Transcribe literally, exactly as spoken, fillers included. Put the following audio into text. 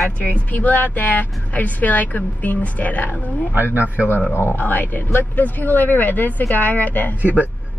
Drive-through. There's people out there. I just feel like we're being stared at a little bit. I did not feel that at all. Oh, I did. Look, there's people everywhere. There's a guy right there. See, but.